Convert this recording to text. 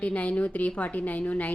9, 349, 9.